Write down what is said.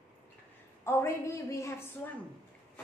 Already we have swum.